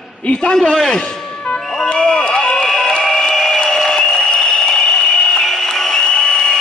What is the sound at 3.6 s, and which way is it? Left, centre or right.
Applause, centre.